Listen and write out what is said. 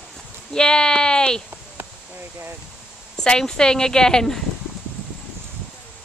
Yay! Very good. Same thing again.